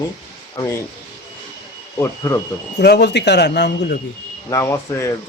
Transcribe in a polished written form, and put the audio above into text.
আমি ওর ফেরত দেবো। ওরা বলতে কারা, নামগুলো কি? নাম আছে।